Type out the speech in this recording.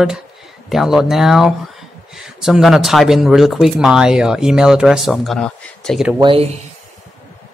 Download now. So I'm gonna type in real quick my email address. So I'm gonna take it away.